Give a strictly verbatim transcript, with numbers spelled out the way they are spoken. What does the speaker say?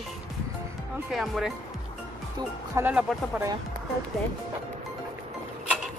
Ok, amore. Tú jala la puerta para allá. Ok.